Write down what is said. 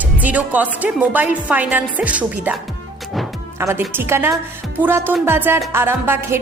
Zero কস্টে mobile ফাইন্যান্সের সুবিধা। আমাদের ঠিকানা পুরাতন বাজার, আরামবাগ।